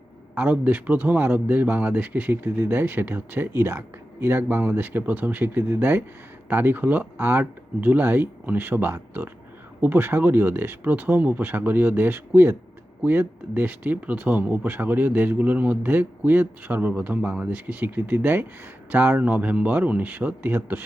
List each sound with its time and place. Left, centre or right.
0.3 s a man's voice: right